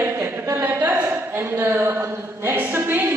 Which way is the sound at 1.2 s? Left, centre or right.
Right.